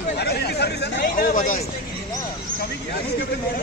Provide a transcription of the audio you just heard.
वो बताएं।